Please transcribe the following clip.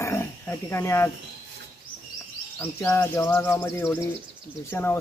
ह्या ठिकाणी आज आमच्या देवनाळ गावामध्ये एवढी भीषण अवस्था.